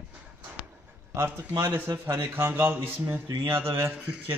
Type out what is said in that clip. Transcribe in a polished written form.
Artık maalesef hani Kangal ismi dünyada ve Türkiye'de.